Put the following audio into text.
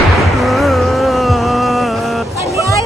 Ani ay.